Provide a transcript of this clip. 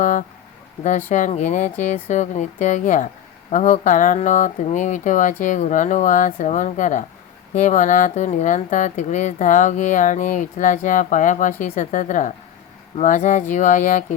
दर्शन घेण्याचे सुख नित्य घ्या. अहो कानांनो, तुम्ही विठोबाचे गुणानुवाद श्रवण करा. हे मना, तू निरंतर तिकडेच धाव घे आणि विठ्ठलाच्या पायापाशी सतत राहा. माझ्या जीवा, या.